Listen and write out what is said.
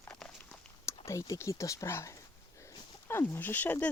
Та й такі то справи. А може ще де.